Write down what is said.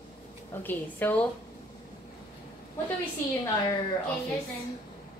Okay, so what do we see in our office?